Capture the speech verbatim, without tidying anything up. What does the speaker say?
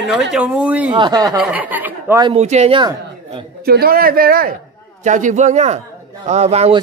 Nói cho vui. À, rồi mù chê nhá. Trưởng thôn đây về đây. Chào chị Vương nhá. À, và ngồi.